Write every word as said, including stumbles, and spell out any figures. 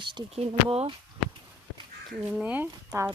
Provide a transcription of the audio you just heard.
মিষ্টি কিনবো, কিনে তার।